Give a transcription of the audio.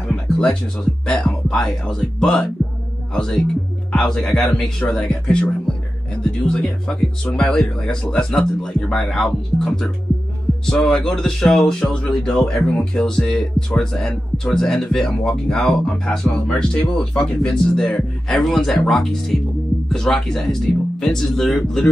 In my collection, so I was like, bet, I'm gonna buy it. I was like, but I was like, I gotta make sure that I get a picture with him later. And the dude was like, yeah, fuck it, swing by later. Like, that's nothing. Like, you're buying an album, come through. So I go to the show. Show's really dope. Everyone kills it. Towards the end of it, I'm walking out. I'm passing on the merch table, and fucking Vince is there. Everyone's at Rocky's table because Rocky's at his table. Vince is literally.